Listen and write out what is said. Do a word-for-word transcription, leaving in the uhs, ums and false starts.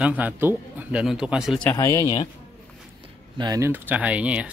Satu, dan untuk hasil cahayanya, nah ini untuk cahayanya ya.